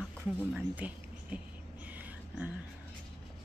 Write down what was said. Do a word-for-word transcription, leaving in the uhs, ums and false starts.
궁금한데. 아.